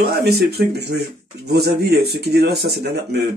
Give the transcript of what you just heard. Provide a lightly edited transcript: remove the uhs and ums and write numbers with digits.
Ouais, mais c'est le truc, vos avis, ceux qui disent ouais, ça c'est de la merde, mais.